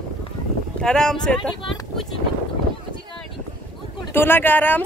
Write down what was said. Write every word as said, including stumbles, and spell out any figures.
ಆರಾಮ್ಸೆ ತುನಗ ಆರಾಮ್.